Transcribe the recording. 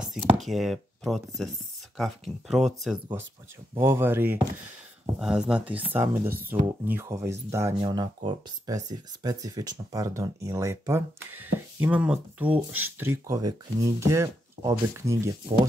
Klasike, Proces, Kafkin proces, Gospođa Bovari. Znate i sami da su njihova izdanja onako specifično, pardon, i lepa. Imamo tu Štrikove knjige, obe knjige.